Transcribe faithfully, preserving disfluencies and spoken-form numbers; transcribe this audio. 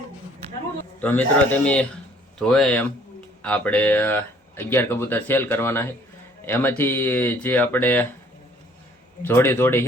તો મિત્રો, તમે જોયે એમ આપણે અગિયાર કબૂતર સેલ કરવાના છે. એમાંથી જે આપણે જોડે જોડે.